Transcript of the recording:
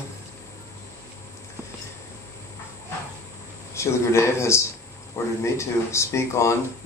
Srila Gurudev has ordered me to speak on